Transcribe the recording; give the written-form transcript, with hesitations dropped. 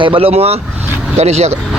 Kay balo mo ha. Kani siya.